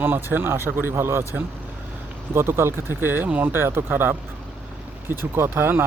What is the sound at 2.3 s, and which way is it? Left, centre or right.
Speech, right.